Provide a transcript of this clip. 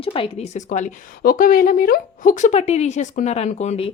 పైకి తీసేసుకోవాలి. ఒకవేళ మీరు హుక్స్ పట్టి తీసేసుకున్నారనుకోండి.